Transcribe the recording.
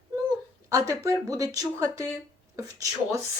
Ну, а тепер буде чухати в чос.